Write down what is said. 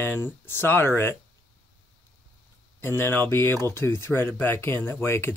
And solder it, and then I'll be able to thread it back in. That way I could